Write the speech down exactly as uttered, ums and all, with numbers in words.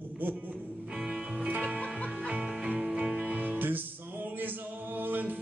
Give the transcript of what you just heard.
This song is all in.